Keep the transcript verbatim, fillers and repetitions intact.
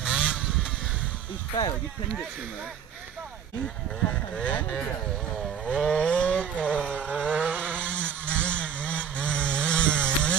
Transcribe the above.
He's failed, he pinned it too much. You top end.